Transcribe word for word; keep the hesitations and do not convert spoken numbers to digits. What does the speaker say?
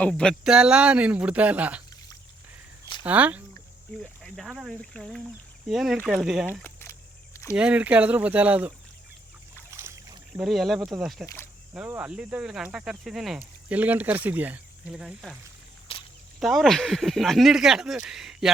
ಅವು ಬರ್ತಾ ಇಲ್ಲ, ನೀನು ಬಿಡ್ತಾ ಇಲ್ಲ. ಹಾಂ, ಏನು ಹಿಡ್ಕೊಳ್ತೀಯ? ಏನು ಹಿಡ್ಕೊಳಿದ್ರು ಬರ್ತಾ ಇಲ್ಲ ಅದು, ಬರೀ ಎಲೆ ಬರ್ತದ ಅಷ್ಟೇ. ನಾವು ಅಲ್ಲಿದ್ದಾಗ ಇಲ್ಲಿ ಗಂಟ ಕರ್ಸಿದ್ದೀನಿ. ಎಲ್ಲಿ ಗಂಟೆ ಕರ್ಸಿದ್ಯಾ? ಇಲ್ಲಿ ಗಂಟ. ತಾವ್ರ ನನ್ನ ಹಿಡ್ಕೊಳ್ದು.